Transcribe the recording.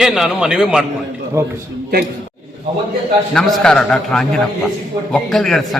ನಾನು ಮನವಿ ಮಾಡ್ಕೊಂತೀನಿ. Okay, thank you. ನಮಸ್ಕಾರ, ಡಾಕ್ಟರ್ ಆಂಜನಪ್ಪ, ಒಕ್ಕಲಿಗರ ಸಂಘ.